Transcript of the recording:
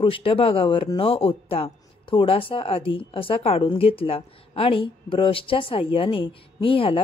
पृष्ठभागावर न ओतता थोडासा आधी असा काढून घेतला आणि ब्रशच्या साहाय्याने मी ह्याला.